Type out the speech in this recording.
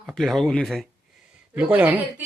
आपल्या हवा आहे लोकांच्या ना.